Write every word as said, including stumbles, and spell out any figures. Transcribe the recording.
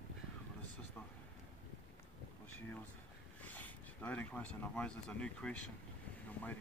For this sister, for she was she died in Christ and arose as a new creation in your mighty.